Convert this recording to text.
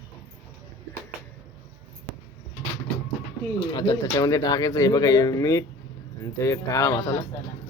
आता त्याच्यामध्ये टाकायचं हे बघा, हे मीठ आणि ते एक काळा मसाला.